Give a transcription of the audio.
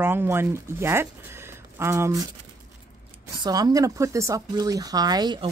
One yet. So I'm going to put this up really high.